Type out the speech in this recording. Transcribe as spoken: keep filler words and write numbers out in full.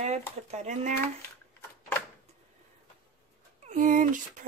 Put that in there. And just press.